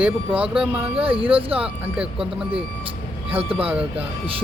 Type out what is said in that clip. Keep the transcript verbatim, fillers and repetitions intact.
రేపు ప్రోగ్రామ్ అనగా ఈ రోజుగా అంటే కొంతమంది హెల్త్ బాగోక ఇష్యూ.